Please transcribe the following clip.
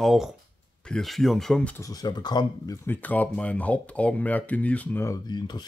Auch PS4 und 5, das ist ja bekannt, jetzt nicht gerade mein Hauptaugenmerk genießen, ne? Die interessieren.